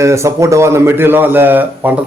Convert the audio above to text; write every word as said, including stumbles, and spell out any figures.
சப்போர்ட்டாக அந்த மெட்டீரியலும் அதில் பண்ணுறது.